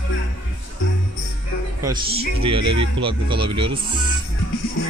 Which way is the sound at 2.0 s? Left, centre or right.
Right.